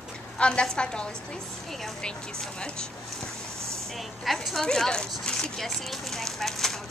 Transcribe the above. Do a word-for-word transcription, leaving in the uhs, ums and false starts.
Um, that's five dollars, please. Here you go. Thank you so much. Thanks. I have twelve dollars. Do you suggest anything I can buy for twelve